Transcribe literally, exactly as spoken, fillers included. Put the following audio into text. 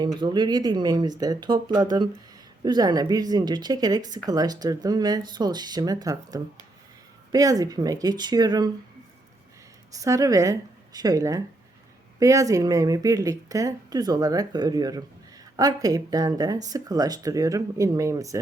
Oluyor. yedi ilmeğimizi de topladım. Üzerine bir zincir çekerek sıkılaştırdım ve sol şişime taktım. Beyaz ipime geçiyorum. Sarı ve şöyle beyaz ilmeğimi birlikte düz olarak örüyorum. Arka ipten de sıkılaştırıyorum ilmeğimizi.